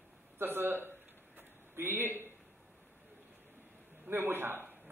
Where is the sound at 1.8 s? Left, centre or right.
Right.